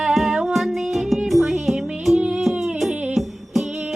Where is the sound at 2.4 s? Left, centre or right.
Centre.